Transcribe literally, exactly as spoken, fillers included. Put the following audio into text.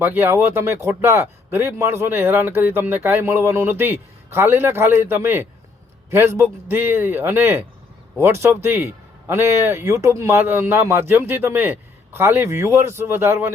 બાકી આવો તમે ખોટા ગરીબ માણસોને હેરાન કરી તમને કાંઈ મળવાનું નથી. ખાલી ને ખાલી તમે ફેસબુકથી અને વોટ્સઅપથી અને યુટ્યુબના માધ્યમથી તમે ખાલી વ્યૂઅર્સ વધારવાની.